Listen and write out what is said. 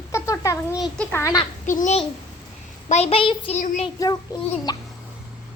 തൊട്ടിറങ്ങിയിട്ട് കാണാം. പിന്നെ bye bye. ഇല്ല.